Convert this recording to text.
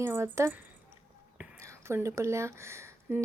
ಅವತ್ತು ಪುಂಡಿ ಪಲ್ಯ.